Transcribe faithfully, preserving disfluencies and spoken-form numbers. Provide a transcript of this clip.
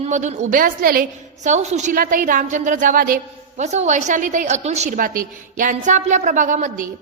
मधून उभे असलेले सौ सुशीलाताई रामचंद्र जवादे व सौ वैशालीताई अतुल शिरभाते यांचा आपल्या प्रभागामध्ये.